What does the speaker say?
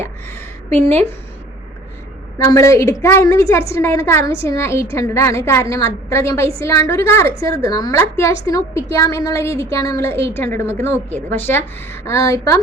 പിന്നെ നമ്മൾ എടുക്കുക എന്ന് വിചാരിച്ചിട്ടുണ്ടായിരുന്ന കാറെന്ന് വെച്ച് കഴിഞ്ഞാൽ 800 ആണ്. കാരണം അത്രയധികം പൈസ ഇല്ലാണ്ട് ഒരു കാറ് ചെറുത് നമ്മൾ അത്യാവശ്യത്തിന് ഒപ്പിക്കാം എന്നുള്ള രീതിക്കാണ് നമ്മൾ 800 നമുക്ക് നോക്കിയത്. പക്ഷേ ഇപ്പം